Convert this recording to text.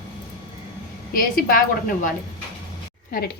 వేసి బాగా ఉడకనివ్వాలి. అరటి.